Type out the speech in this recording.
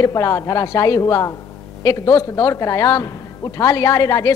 पड़ा, धराशायी हुआ। एक दोस्त दौड़ कर आया, उठा लिया, अरे राजेश।